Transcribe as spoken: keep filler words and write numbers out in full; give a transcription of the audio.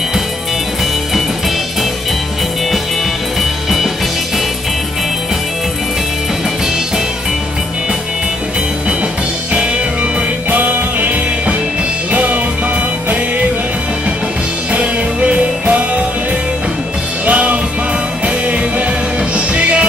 Everybody loves my baby. Everybody loves my baby. She got.